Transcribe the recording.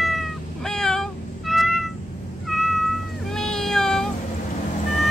Meow. Meow.